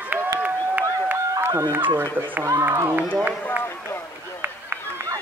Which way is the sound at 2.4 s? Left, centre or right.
Right.